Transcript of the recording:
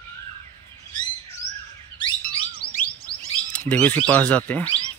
देखो इसके पास जाते हैं।